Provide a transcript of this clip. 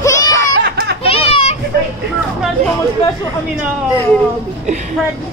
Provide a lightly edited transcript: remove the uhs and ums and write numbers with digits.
Here. Special, I mean, practice.